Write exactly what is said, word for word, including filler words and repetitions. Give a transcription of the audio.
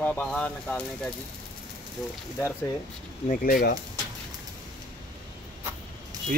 बाहर निकालने का जी, जो इधर से निकलेगा।